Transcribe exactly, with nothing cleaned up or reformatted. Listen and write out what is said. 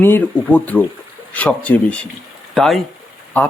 এর উপদ্রব সবচেয়ে বেশি। তাই।